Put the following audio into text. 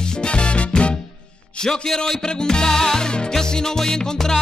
Yo quiero hoy preguntar que si no voy a encontrar.